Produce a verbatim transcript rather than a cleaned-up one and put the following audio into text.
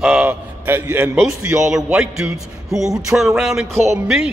Uh, and most of y'all are white dudes who, who turn around and call me.